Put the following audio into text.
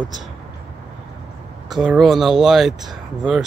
Corona Light.